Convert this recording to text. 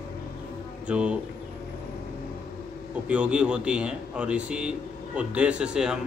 जो उपयोगी होती हैं और इसी उद्देश्य से हम।